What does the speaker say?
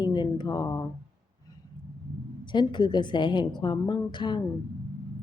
เงินพอ ฉันคือกระแสแห่งความมั่งคั่ง